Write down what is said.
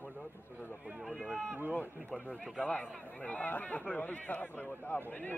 Nosotros nos poníamos los escudos y cuando chocaba, rebotábamos.